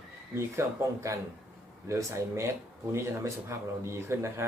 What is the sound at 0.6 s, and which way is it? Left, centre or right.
Speech, right.